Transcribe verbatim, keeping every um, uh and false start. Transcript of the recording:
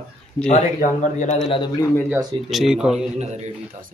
جی۔ ہر اک جانور دی الگ الگ ویڈیو مل جاسی تے ٹھیک ہو۔ نال ہی ایہناں دا ریٹ وی دس۔